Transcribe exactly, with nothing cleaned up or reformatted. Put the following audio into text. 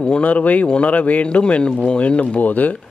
உணர்வை உணர வேண்டும் என்னும் போது.